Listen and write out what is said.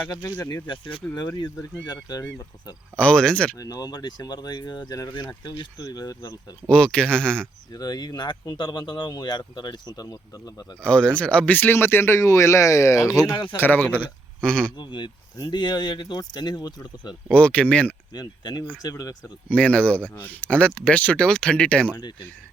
ತಾಕತ್ ಬೇಕು ಜರ, ನೀರು ಜಾಸ್ತಿ ಬೇಕು. ಇಳುವರಿ ಇದ್ದಕ್ಕಿಂತ ಜರ ಕಡಿಮೆ ಬರ್ತದೆ ಸರ್. ಹೌದೇನು ಸರ್? ನವೆಂಬರ್, ಡಿಸೆಂಬರ್ದಾಗ, ಈಗ ಜನವರಿ ಏನು ಹಾಕ್ತೇವೆ, ಇಷ್ಟು ಇಳುವರಿ ಬರಲ್ಲ ಸರ್. ಓಕೆ, ಹಾಂ ಹಾಂ ಹಾಂ ಇದು ಈಗ 4 ಕ್ವಿಂಟಲ್ ಬಂತಂದ್ರೆ 2 quintal, 2.5 quintal, 3 quintal ಬರಲ್ಲ. ಹೌದೇನು ಸರ್? ಆ ಬಿಸ್ಲಿಗೆ ಮತ್ತೆ ಏನಾರ ಇವು ಎಲ್ಲ ಹೋಗಿ ಏನಾಗಲ್ಲ ಸರ್. ಖರಾಬ್ ಆಗ್ತದೆ. ಹ್ಞೂ ಹ್ಞೂ ಅದು ಥಂಡಿ ಏಟಿದ್ದು ಒಟ್ಟು ತೆನಿ ಊಚ್ ಬಿಡ್ತದೆ sir. Okay, main. Main ತೆನಿ ಊಚೆ ಬಿಡ್ಬೇಕು ಸರ್. ಮೇನ್ ಅದು. ಹಾಂ ರೀ. ಅಂದ್ರೆ ಬೆಸ್ಟ್ ಸೂಟೇಬಲ್ ಥಂಡಿ ಟೈಮ್. ಥಂಡಿ ಟೈಮ್.